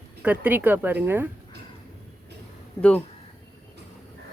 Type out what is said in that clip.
கத்திரிக்காய் பாருங்க, தோ.